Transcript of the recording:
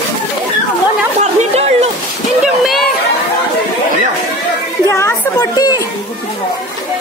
ഞാൻ പറഞ്ഞിട്ടേ ഉള്ളൂ. എന്റെ ഉമ്മേ, ഗ്യാസ് പൊട്ടി.